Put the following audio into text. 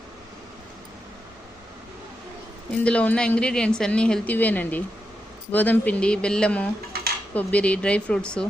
ఇందులో ఉన్న ఇంగ్రీడియంట్స్ అన్నీ హెల్తీవేనండి. గోధుమ పిండి, బెల్లము, కొబ్బరి, డ్రై ఫ్రూట్స్.